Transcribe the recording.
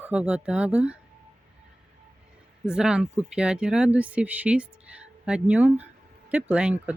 Похолодало. Зранку 5 градусів, 6, а днем тепленько.